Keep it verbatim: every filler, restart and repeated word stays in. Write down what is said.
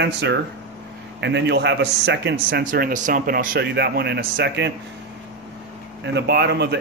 Sensor, and then you'll have a second sensor in the sump, and I'll show you that one in a second. And the bottom of the